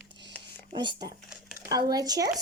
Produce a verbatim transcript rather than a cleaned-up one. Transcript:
Ось так. Але чесно.